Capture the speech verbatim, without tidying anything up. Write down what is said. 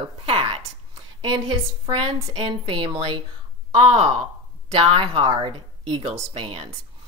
Pat, and his friends and family, all die-hard Eagles fans.